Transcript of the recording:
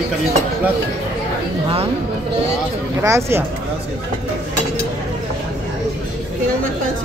Caliente los platos. Ajá. Gracias. Gracias. ¿Quieren más pan?